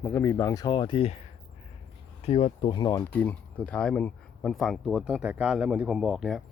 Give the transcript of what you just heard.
มันก็มีบางช่อที่ว่าตัวหนอนกิน สุดท้ายมันฝังตัวตั้งแต่ก้านแล้วเหมือนที่ผมบอกเนี่ย